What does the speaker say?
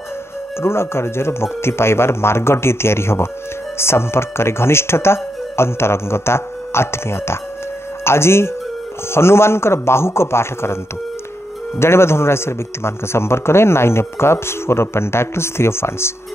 ଋଣ କାର୍ଯ୍ୟରୁ ମୁକ୍ତି ପାଇବାର ମାର୍ଗଟିଏ ତିଆରି ହେବ। ସମ୍ପର୍କରେ ଘନିଷ୍ଠତା, ଅନ୍ତରଙ୍ଗତା, ଆତ୍ମୀୟତା। ଆଜି ହନୁମାନଙ୍କର ବାହୁକ ପାଠ କରନ୍ତୁ। ଜାଣିବା ଧନୁରାଶିର ବ୍ୟକ୍ତିମାନଙ୍କ ସମ୍ପର୍କରେ। Nine of Cups, Four of Pentacles, Three of Wands.